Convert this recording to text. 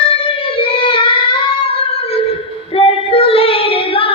রসুলের।